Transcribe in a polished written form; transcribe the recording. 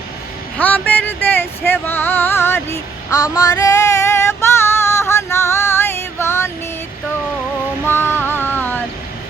ভাবের দেশে বাড়ি আমারে বাহানাই বানি তোমার।